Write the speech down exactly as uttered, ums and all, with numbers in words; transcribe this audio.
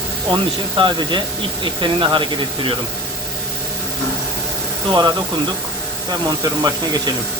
Onun için sadece X ekseninde hareket ettiriyorum. Duvara dokunduk ve monitörün başına geçelim.